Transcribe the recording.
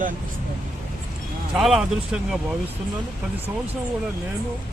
చాలా అదృష్టంగా భావిస్తున్నాను. ప్రతి సంవత్సరం కూడా నేను.